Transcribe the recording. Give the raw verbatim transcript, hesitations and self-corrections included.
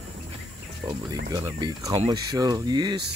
Probably gonna be commercial use.